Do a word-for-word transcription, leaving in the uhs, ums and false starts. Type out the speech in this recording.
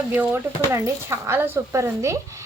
Beautiful అండి, చాలా super ఉంది.